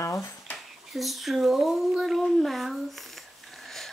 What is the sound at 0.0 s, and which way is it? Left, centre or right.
Dishes, left.